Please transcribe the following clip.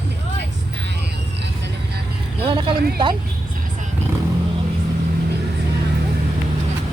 Textiles. Ang dalawa natin Wala nakalimtan? Sa asawa.